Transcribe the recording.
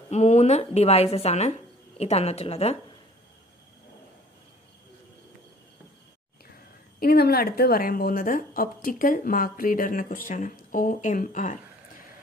മൂന്ന് ഡിവൈസസ് ആണ് ഈ തന്നിട്ടുള്ളത്. ഇനി നമ്മൾ അടുത്ത് പറയാൻ പോകുന്നത് ഒപ്റ്റിക്കൽ മാർക്ക് റീഡറിനെ കുറിച്ചാണ്, OMR.